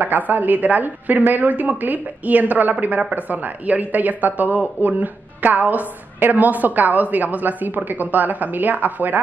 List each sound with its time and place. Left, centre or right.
0.0 s speech: right